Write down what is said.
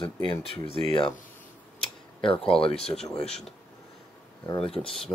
Into the air quality situation. I really could smell.